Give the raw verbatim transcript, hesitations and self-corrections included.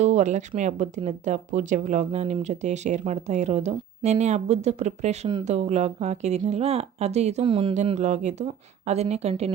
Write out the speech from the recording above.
ವರಲಕ್ಷ್ಮಿ ಹಬ್ಬದ ದಿನದ ಪೂಜೆ ವ್ಲಾಗ್ನ ನಿಮ್ಮ ಜೊತೆ ಶೇರ್ ಮಾಡ್ತಾ ಇರೋದು. ನಿನ್ನೆ ಹಬ್ಬದ ಪ್ರಿಪ್ರೇಷನ್ದು ವ್ಲಾಗ್ ಹಾಕಿದ್ದೀನಲ್ವ, ಅದು ಇದು ಮುಂದಿನ ವ್ಲಾಗ್ ಇದು, ಅದನ್ನೇ ಕಂಟಿನ್ಯೂ.